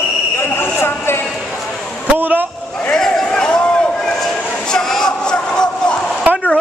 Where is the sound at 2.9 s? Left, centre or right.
Centre.